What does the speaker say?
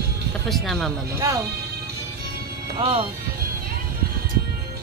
Tapos na, Mama Lu. Go. Oh.